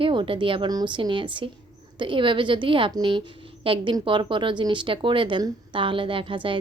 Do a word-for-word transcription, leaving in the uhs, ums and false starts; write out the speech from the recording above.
ওটা দিয়ে আবার মুছে নিয়েছি। তো এভাবে যদি আপনি একদিন পর পরও জিনিসটা করে দেন তাহলে দেখা যায়।